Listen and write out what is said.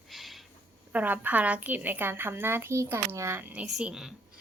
รับภารกิจในการทำหน้าที่การงานในสิ่ง